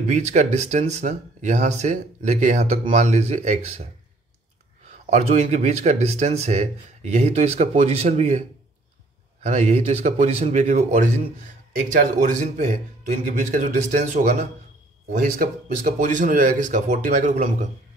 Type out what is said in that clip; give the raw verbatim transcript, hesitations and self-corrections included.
बीच का डिस्टेंस ना यहाँ से लेके यहाँ तक मान लीजिए एक्स है, और जो इनके बीच का डिस्टेंस है यही तो इसका पोजीशन भी है, है ना, यही तो इसका पोजीशन भी है कि ओरिजिन, एक चार्ज ओरिजिन पे है तो इनके बीच का जो डिस्टेंस होगा ना वही इसका इसका पोजीशन हो जाएगा किसका, फोर्टी माइक्रोकूलम का।